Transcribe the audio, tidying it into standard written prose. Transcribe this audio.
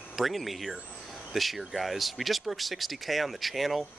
bringing me here this year, guys. We just broke 60K on the channel.